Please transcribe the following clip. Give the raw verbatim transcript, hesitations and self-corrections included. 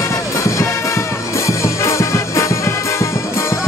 (no speech)